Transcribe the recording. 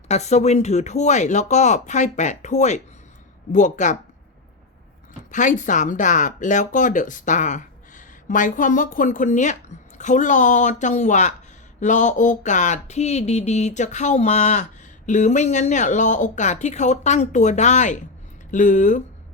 อัศวินถือถ้วย แล้วก็ไพ่แปดถ้วย บวกกับ ไพ่สามดาบแล้วก็The Star หมายความว่าคนคนนี้เขารอจังหวะ รอโอกาสที่ดีๆ จะเข้ามา หรือไม่งั้นเนี่ย รอโอกาสที่เขาตั้งตัวได้ หรือ